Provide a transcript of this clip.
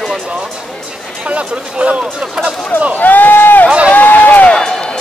칼라 그렇지, 칼라부터 뜯어, 칼라부터 뜯어.